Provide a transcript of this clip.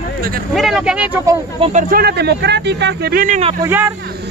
Miren lo que han hecho con personas democráticas que vienen a apoyar.